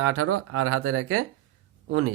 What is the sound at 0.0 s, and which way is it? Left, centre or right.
Speech, right.